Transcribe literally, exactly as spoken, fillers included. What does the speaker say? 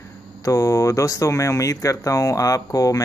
तो दोस्तों, मैं उम्मीद करता हूँ आपको मैं।